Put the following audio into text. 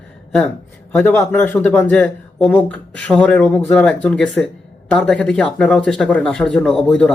হ্যাঁ, হয়তোবা আপনারা শুনতে পান যে অমুক শহরের অমুক জেলার একজন গেছে, তার দেখা দেখি আপনারাও চেষ্টা করেন আসার জন্য অবৈধ।